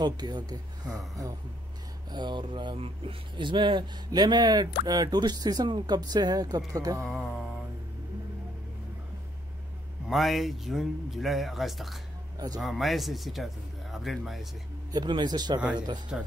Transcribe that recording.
Okay, okay. हाँ। और इसमें लेह में टूरिस्ट सीजन कब से है, कब तक है? मई, जून, जुलाई, अगस्त तक। अच्छा। हाँ, मई से स्टार्ट होता है, अप्रैल मई से। अप्रैल मई से स्टार्ट हो जाता है।